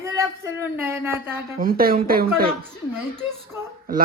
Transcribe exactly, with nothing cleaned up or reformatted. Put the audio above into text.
ఐదు లక్షలు ఉన్నాయి నా తాట. ఉంటాయి, ఉంటాయి, ఉంటాయి. ఒక్క లక్ష ఉన్నాయి, తీసుకో.